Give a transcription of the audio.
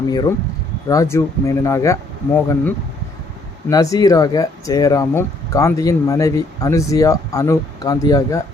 அமீரும், ராஜு மேனனாக மோகனும், நசீராக ஜெயராமும், காந்தியின் மனைவி அனுசியா அனு காந்தியாக.